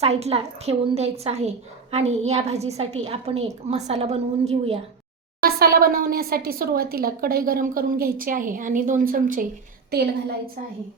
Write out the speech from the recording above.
साईडला ठेवून द्यायचा आहे आणि या भाजीसाठी आपण एक मसाला बनवून घेऊया. मसाला बनवण्यासाठी सुरुवातीला कढई गरम करून घ्यायची आहे आणि 2 चमचे तेल घालायचं आहे.